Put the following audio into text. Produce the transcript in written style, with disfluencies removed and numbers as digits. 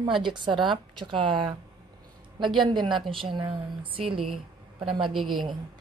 Magic sarap, tsaka lagyan din natin siya ng sili para magiging